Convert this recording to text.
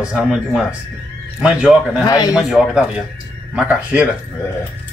Umas mandioca, né? Raiz de mandioca tá ali, ó. Macaxeira. É.